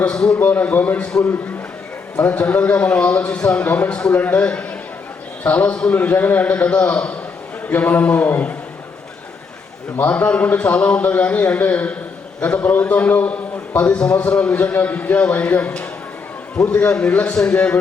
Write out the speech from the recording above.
School భవనం, government school మనం జనరల్గా మనం ఆలోచిస్తాం. గవర్నమెంట్ స్కూల్ అంటే చాలా స్కూళ్ళు నిజంగానే అంటే గత ఇక మనము మాట్లాడుకుంటే చాలా ఉంటుంది. కానీ అంటే గత ప్రభుత్వంలో 10 సంవత్సరాలు నిజంగా విద్య, వైద్యం పూర్తిగా నిర్లక్ష్యం చేయబడి.